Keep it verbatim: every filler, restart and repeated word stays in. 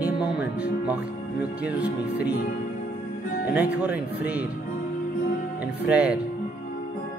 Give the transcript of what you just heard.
Dem Moment macht, macht Jesus mich frei. En ik had een vrede, een vrede.